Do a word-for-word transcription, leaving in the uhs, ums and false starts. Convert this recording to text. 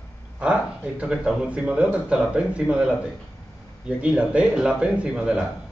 A, esto que está uno encima de otro, está la P encima de la T. Y aquí la T es la P encima de la A.